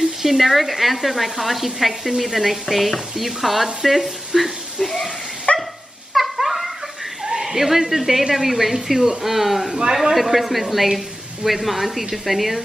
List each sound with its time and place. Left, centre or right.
0.2 s a woman's voice: centre
5.5 s dog: left
6.3 s dog: centre
7.2 s a sound: right
7.5 s a woman's voice: centre